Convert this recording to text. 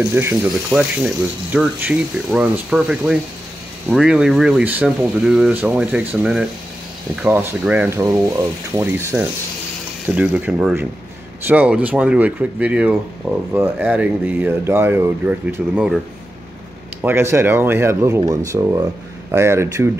Addition to the collection. It was dirt cheap. It runs perfectly. Really, really simple to do this. Only takes a minute and costs a grand total of 20 cents to do the conversion. So just wanted to do a quick video of adding the diode directly to the motor. Like I said, I only had little ones, so I added two.